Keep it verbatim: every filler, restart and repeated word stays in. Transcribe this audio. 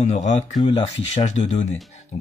On n'aura que l'affichage de données. Donc